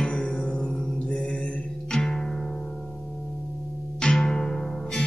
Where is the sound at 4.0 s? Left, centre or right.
Centre.